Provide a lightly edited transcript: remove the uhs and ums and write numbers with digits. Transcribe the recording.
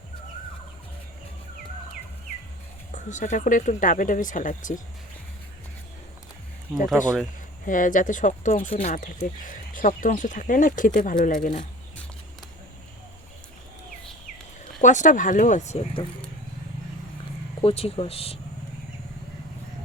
খোসাটা করে একটু ডাবে ডাবে ছালাচ্ছি, মোটা করে। হ্যাঁ, যাতে শক্ত অংশ না থাকে। শক্ত অংশ থাকলে না খেতে ভালো লাগে না। কষটা ভালো আছে, একদম কচি কষ।